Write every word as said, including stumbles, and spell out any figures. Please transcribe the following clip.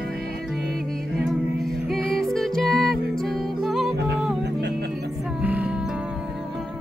Is go gentle the morning sun.